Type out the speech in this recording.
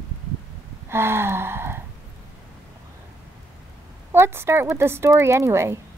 Let's start with the story anyway.